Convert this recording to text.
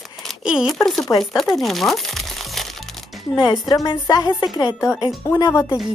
Y por supuesto tenemos nuestro mensaje secreto en una botellita.